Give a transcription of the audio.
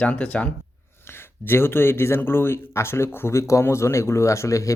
জানতে চান। যেহেতু এই ডিজাইনগুলো আসলে খুবই কম ওজন, এগুলো আসলে।